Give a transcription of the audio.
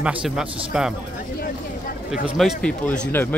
Massive amounts of spam. Because most people, as you know,